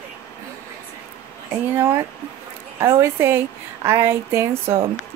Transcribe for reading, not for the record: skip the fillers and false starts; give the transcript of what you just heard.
And you know what? I always say I think so.